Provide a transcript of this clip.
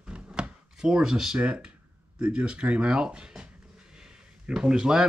Forza set that just came out. Get up on this ladder.